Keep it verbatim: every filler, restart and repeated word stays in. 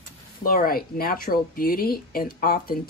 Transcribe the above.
Fluorite, natural beauty and authenticity.